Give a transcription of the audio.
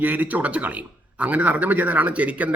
എരിച്ചുടച്ച് കളയും. അങ്ങനെ തർജ്ജമ ചെയ്താലാണ് ശരിക്കും.